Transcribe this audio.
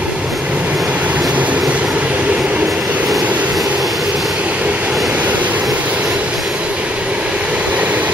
(no speech)